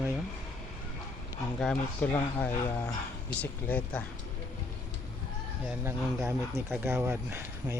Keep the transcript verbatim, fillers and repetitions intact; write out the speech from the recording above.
Ngayon, ang gamit ko lang ay ah, bisikleta. Yan lang yung gamit ni Kagawad ngayon.